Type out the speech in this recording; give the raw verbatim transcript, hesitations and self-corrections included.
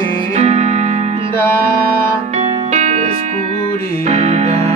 Da escuridão.